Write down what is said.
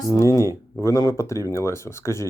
Ні-ні, ви нам і потрібні, Лесю, скажіть.